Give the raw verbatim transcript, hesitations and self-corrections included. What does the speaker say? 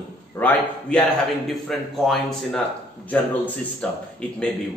right? We are having different coins in our general system. It may be